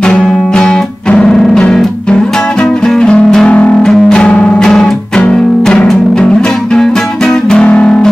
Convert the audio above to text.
(no speech)